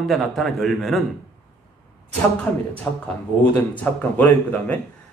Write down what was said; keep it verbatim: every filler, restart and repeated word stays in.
나타난 열매는 착함이래. 착함. 모든 착함. 뭐라 그 다음에?